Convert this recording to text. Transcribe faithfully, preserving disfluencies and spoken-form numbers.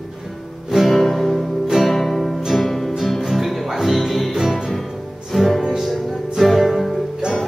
ขึ้นจังหวะ G D ทำให้ฉันและเธอคือ